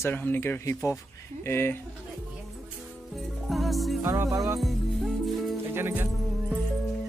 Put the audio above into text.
Sir हमने के hip hop ए पारवा पारवा एक जन।